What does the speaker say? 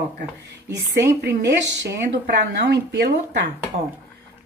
E sempre mexendo pra não empelotar, ó.